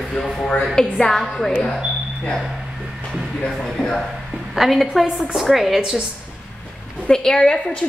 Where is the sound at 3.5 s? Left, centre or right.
Centre.